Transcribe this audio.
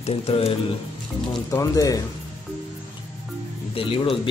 Dentro del montón de libros.